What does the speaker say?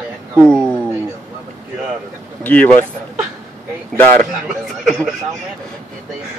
Gyvas. Dar.